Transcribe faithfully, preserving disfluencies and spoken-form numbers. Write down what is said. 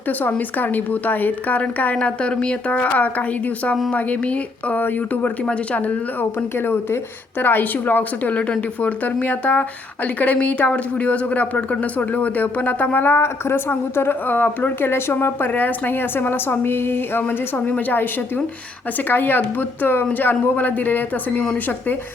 तर स्वामीच कारणीभूत आहेत. कारण काय ना, तर मी आता काही दिवसांमागे मी यूट्यूबवरती माझे चॅनल ओपन केले होते, तर आयुषी व्लॉग्स ठेवले ट्वेंटी फोर. तर मी आता अलीकडे मी त्यावरती व्हिडिओज वगैरे अपलोड करणं सोडले होते. पण आता मला खरं सांगू तर अपलोड केल्याशिवाय मला पर्यायच नाही असे मला स्वामी म्हणजे स्वामी माझ्या आयुष्यात येऊन असे काही अद्भुत म्हणजे अनुभव मला दिलेले आहेत असं मी म्हणू शकते.